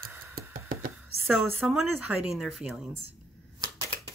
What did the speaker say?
So someone is hiding their feelings.